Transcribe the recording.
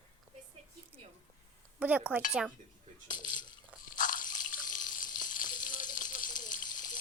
Buraya koyacağım.